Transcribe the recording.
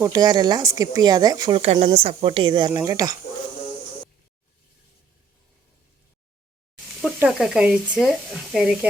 കൂട്ടുകാരെല്ലാം സ്കിപ്പ് ചെയ്യാതെ ഫുൾ കണ്ടെന്ന് സപ്പോർട്ട് ചെയ്ത് തരണം കേട്ടോ. പുട്ടൊക്കെ കഴിച്ച് പേരയ്ക്ക.